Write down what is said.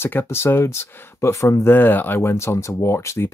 Episodes, but from there I went on to watch the